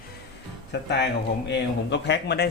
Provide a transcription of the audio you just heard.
สไตล์ของผมเองผมก็แพ็คมาได้